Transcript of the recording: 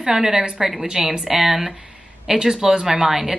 Found out I was pregnant with James, and it just blows my mind.